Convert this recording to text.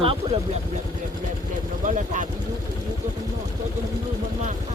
เอาพูดแบบแบบแบบแบบแบบแบบว่าเราถามอายุอายุก็ข้างนอกก็ข้างลืมมันมาก.